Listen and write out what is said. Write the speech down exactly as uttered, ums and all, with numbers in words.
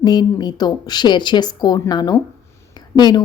నేను మీతో షేర్ చేసుకుంటున్నాను. నేను.